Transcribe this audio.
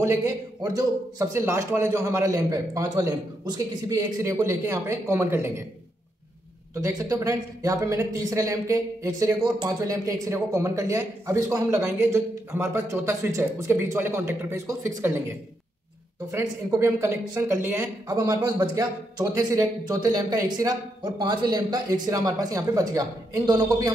लेंगे और जो सबसे लास्ट वाला जो हमारा लैंप है, पांचवा लैंप, उसके किसी भी एक सिरे को लेके यहाँ पे कॉमन कर लेंगे। तो देख सकते हो फ्रेंड्स, यहाँ पे मैंने तीसरे लैंप के एक सिरे को और पांचवें लैंप के एक सिरे को कॉमन कर लिया है। अब इसको हम लगाएंगे जो हमारे पास चौथा स्विच है उसके बीच वाले कॉन्टेक्टर पे इसको फिक्स कर लेंगे। तो फ्रेंड्स इनको भी हम कनेक्शन कर लिए हैं। अब हमारे पास बच गया चौथे लैंप का एक सिरा और पांचवें लैंप का एक सिरा हमारे पास यहाँ पे बच गया। इन दोनों को भी हम